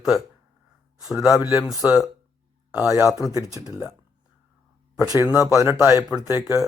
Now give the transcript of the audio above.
Sunitha Williams യാത്ര തിരിച്ചിട്ടില്ല. പക്ഷേ ഇന്ന് 18 ആയപ്പോഴത്തേക്ക്.